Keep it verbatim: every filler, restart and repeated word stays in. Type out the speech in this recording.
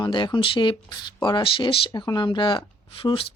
আমাদের এখন শেপ পড়া শেষ, এখন আমরা ফ্রুটস।